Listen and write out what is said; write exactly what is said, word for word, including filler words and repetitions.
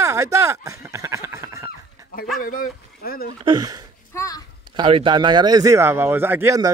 Ahí está. Ahorita andan agresivas, vamos. Aquí anda.